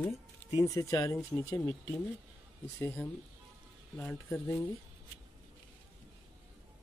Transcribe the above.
3 से 4 इंच नीचे मिट्टी में इसे हम प्लांट कर देंगे।